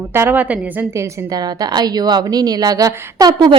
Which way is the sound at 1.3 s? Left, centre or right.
Right.